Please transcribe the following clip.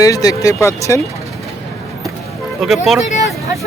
দেখতে পাচ্ছেন। ওকে, পর।